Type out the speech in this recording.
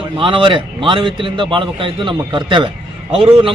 ಮಾನವರೇ, ಮಾನವೀಯತೆಯಿಂದ ಬಾಳ್ಬೇಕಾಗಿದ್ದು ನಮ್ಮ ಕರ್ತವ್ಯ. ಅವರು ನಮ್ಮ.